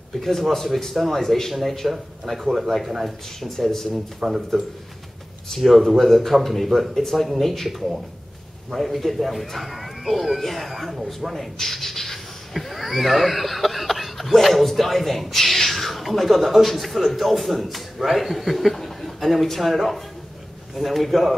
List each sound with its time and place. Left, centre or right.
0.2 s speech: centre
3.3 s speech: centre
4.2 s speech: right
5.7 s speech: centre